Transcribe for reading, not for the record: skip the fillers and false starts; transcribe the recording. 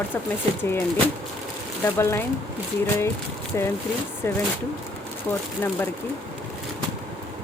WhatsApp message చేయండి 990873724 నెంబర్కి.